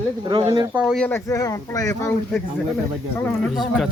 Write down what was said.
রবিনের পাও ইয়ে লাগছে, আমার পোলায় পাও উঠে দিছে। সলমনের পাও।